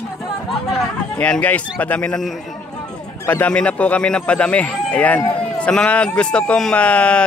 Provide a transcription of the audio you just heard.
Ayan guys, padami na po kami ng padami. Ayan. Sa mga gusto pong